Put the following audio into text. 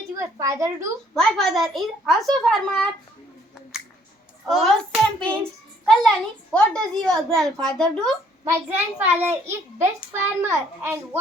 Your father do? My father is also farmer. Oh, same pinch. Kalyani, what does your grandfather do? My grandfather is best farmer and